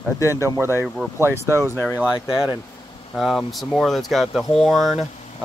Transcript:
addendum where they replaced those and everything like that. And some more that's got the horn.